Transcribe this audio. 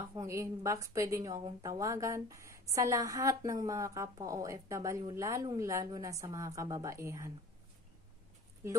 Akong inbox, pwede nyo akong tawagan sa lahat ng mga kapwa OFW, lalong-lalo na sa mga kababaihan.